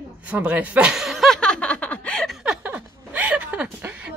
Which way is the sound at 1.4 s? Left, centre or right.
Centre.